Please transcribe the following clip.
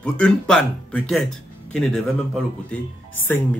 Pour une panne, peut-être, qui ne devait même pas le coûter 5 000.